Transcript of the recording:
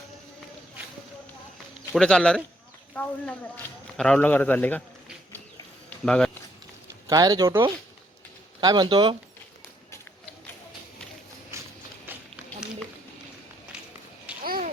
कुठे चालला रे? राहुल नगर. राहुल नगर चालले का? बघा काय रे छोटू, काय म्हणतो?